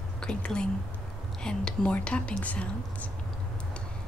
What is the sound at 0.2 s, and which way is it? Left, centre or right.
Speech, centre.